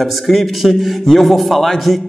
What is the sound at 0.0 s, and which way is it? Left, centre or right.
A man's voice, centre.